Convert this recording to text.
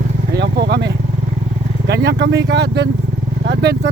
Ayan po kami. Ganyan kami ka-adventure.